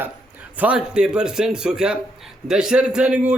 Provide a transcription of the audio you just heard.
40% ಸುಖ. ದಶರಥನಿಗೂ.